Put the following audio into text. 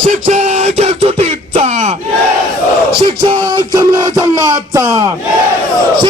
शिक्षक एकजुटीचा, शिक्षक समन्वय संघाचा.